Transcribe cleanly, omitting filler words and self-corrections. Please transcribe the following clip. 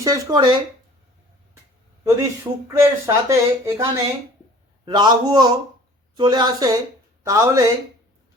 বিশেষ করে যদি শুক্রের সাথে এখানে রাহুও চলে আসে, তাহলে।